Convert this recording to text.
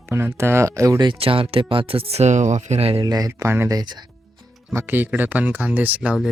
पण आता एवढे 4 ते 5च वाफे राहिलेले आहेत पाणी द्यायचं. बाकी इकडे पण कांदेच लावले.